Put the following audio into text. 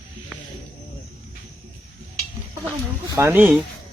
পানি।